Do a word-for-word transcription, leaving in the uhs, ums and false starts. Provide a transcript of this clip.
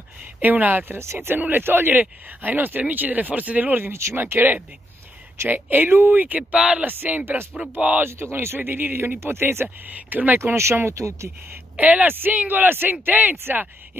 è un'altra, senza nulla togliere ai nostri amici delle forze dell'ordine, ci mancherebbe. Cioè, è lui che parla sempre a sproposito con i suoi deliri di onnipotenza che ormai conosciamo tutti. È la singola sentenza.